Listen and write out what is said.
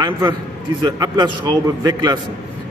Einfach diese Ablassschraube weglassen.